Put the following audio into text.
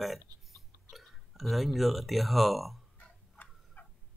បាទឥឡូវខ្ញុំលើកឧទាហរណ៍។